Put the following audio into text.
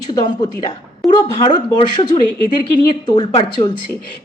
দম্পতিরা। পুরো ভারতবর্ষ জুড়ে এদেরকে নিয়ে তোলপাড় চলছে।